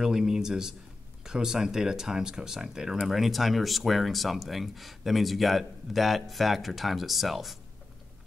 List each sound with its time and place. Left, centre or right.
0.0 s speech: centre